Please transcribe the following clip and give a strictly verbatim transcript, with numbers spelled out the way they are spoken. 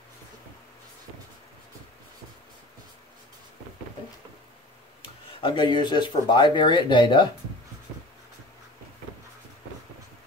I'm going to use this for bivariate data.